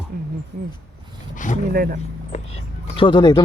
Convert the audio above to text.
มีเลยล่ะ โชว์ตัวเลข